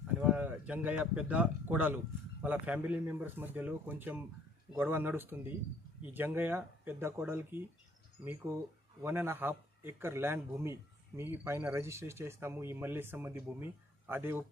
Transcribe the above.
అని జంగయ్య పెద్ద కోడలు వాళ్ళ ఫ్యామిలీ మెంబర్స్ మధ్యలో కొంచెం గొడవ నడుస్తుంది. ఈ జంగయ్య పెద్ద కోడలికి మీకు 1.5 ఎకర్ ల్యాండ్ భూమి మీ పైన రిజిస్టర్ చేస్తాము, ఈ మల్లేష్ సంబంధి భూమి అదే.